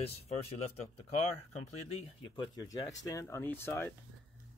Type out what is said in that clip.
First, you lift up the car completely. You put your jack stand on each side.